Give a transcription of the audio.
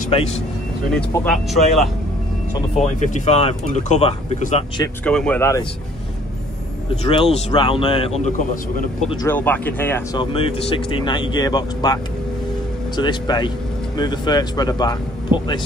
Space. So we need to put that trailer, it's on the 1455, under cover because that chip's going where that is. The drill's round there under cover, so we're going to put the drill back in here. So I've moved the 1690 gearbox back to this bay, move the fert spreader back, put this